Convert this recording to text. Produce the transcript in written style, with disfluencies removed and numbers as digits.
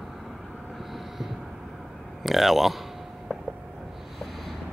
Yeah, well.